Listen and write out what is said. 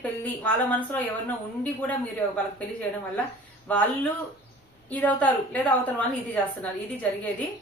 పెళ్లి వాళ్ళ మనసులో ఎవరినో ఉండి కూడా మీరు వాళ్ళకి పెళ్లి చేయడం వల్ల వాళ్ళు ఇదవుతారు, లేదా అవతల వాళ్ళని ఇది చేస్తున్నారు. ఇది జరిగేది.